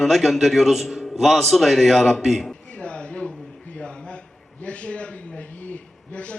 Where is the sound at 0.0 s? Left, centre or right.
Centre.